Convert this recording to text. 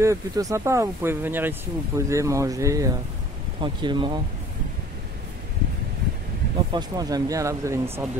Plutôt sympa, vous pouvez venir ici, vous poser, manger tranquillement. Moi franchement j'aime bien, là vous avez une sorte de